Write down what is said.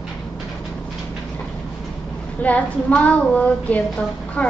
Let Malu give the.